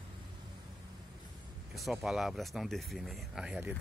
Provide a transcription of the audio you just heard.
Que só palavras não definem a realidade.